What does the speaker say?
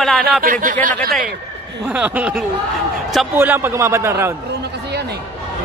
Wala na, pinagbigyan na kita eh. 10 lang pag umabot ng round. Pro na kasi yan eh.